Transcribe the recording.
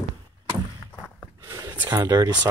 It's kind of dirty, sorry.